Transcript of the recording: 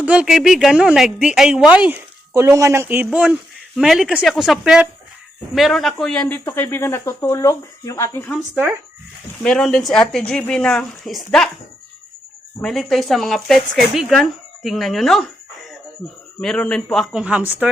Google, kaibigan, no, nag DIY, kulungan ng ibon. Mahilig kasi ako sa pet. Meron ako yan dito, kaibigan, natutulog, yung aking hamster. Meron din si Ate GB na isda. Mahilig tayo sa mga pets, kaibigan. Tingnan nyo, no? Meron din po akong hamster.